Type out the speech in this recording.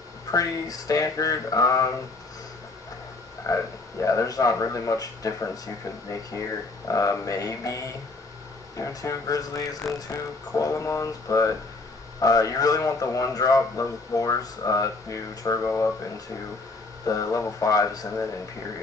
Pretty standard. Yeah, there's not really much difference you could make here. Maybe do two Grizzlies and two Coelamons, but you really want the 1-drop level 4s to turbo up into the level 5s and then Imperial.